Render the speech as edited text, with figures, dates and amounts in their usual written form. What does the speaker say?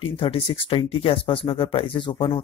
1536.20 के आसपास में अगर प्राइसेस ओपन होते।